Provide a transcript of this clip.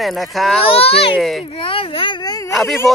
นะคะ โอเค เอาพี่โฟ